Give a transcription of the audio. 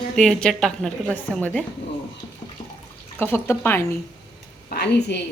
ते ह्याच्यात टाकणार का रस्स्यामध्ये? हो. का फक्त पाणी? पाणीच हे.